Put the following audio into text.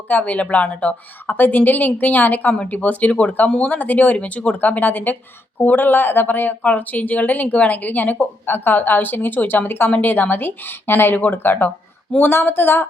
ഒക്കെ അവൈലബിൾ ആണ് കേട്ടോ. അപ്പോൾ ഇതിന്റെ ലിങ്ക് ഞാൻ കമ്മ്യൂണിറ്റി പോസ്റ്റിൽ കൊടുക്കാം. മൂന്നെണ്ണത്തിന്റെ ഒരുമിച്ച് കൊടുക്കാം. പിന്നെ അതിന്റെ കൂടെയുള്ള എന്താ പറയുക കളർ ചേഞ്ചുകളുടെ ലിങ്ക് വേണമെങ്കിൽ ഞാൻ ആവശ്യമെങ്കിൽ ചോദിച്ചാൽ മതി, കമൻറ്റ് ചെയ്താൽ മതി, ഞാൻ അതിൽ കൊടുക്കാം കേട്ടോ. മൂന്നാമത്തേതാ.